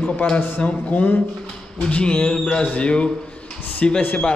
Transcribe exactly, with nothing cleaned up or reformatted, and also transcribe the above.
Em comparação com o dinheiro do Brasil, se vai ser barato.